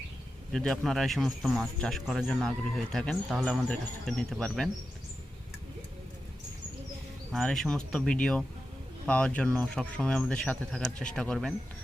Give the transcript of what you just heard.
যদি আপনারা এই সমস্ত মাছ চাষ করার জন্য আগ্রহী হয়ে থাকেন তাহলে আমাদের কাছ থেকে নিতে পারবেন। আর এই সমস্ত ভিডিও পাওয়ার জন্য সবসময় আমাদের সাথে থাকার চেষ্টা করবেন।